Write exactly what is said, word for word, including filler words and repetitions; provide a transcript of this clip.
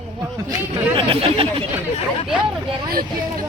ದೇವ್ರು ಬೇರೆ.